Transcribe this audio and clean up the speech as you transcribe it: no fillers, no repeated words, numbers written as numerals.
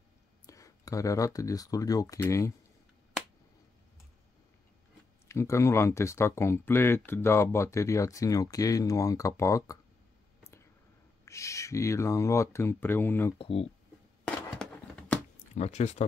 care arată destul de ok. Încă nu l-am testat complet, dar bateria ține ok, nu am capac. Și l-am luat împreună cu acesta.